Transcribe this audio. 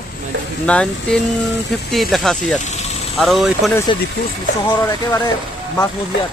1950 লেখা আছে ইয়াত। আৰু এইখনে হৈছে ডিফু চহৰৰ একেবাৰে মাজমজিয়াত।